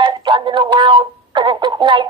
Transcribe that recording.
Best friend in the world because it's just nice.